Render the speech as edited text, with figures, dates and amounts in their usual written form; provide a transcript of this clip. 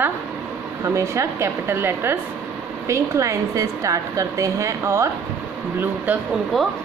हमेशा capital letters pink line से start करते हैं और ब्लू तक उनको।